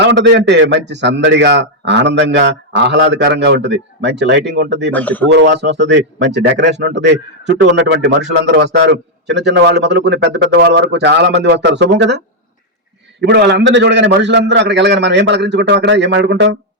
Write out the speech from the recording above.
ఉంటది అంటే మంచి సందడిగా, ఆనందంగా, ఆహ్లాదకరంగా ఉంటది. మంచి లైటింగ్ ఉంటది, మంచి పువ్వుల వాసన వస్తుంది, మంచి డెకరేషన్ ఉంటది. చుట్టూ ఉన్నటువంటి మనుషులందరూ వస్తారు. చిన్న చిన్న వాళ్ళు మొదలుకుని పెద్ద పెద్ద వాళ్ళ వరకు చాలా మంది వస్తారు. శుభం కదా. ఇప్పుడు వాళ్ళందరినీ చూడగానే మనుషులందరూ అక్కడికి వెళ్ళగానే మనం ఏం పలకరించుకుంటాం? అక్కడ ఏం మాట్లాడుకుంటాం?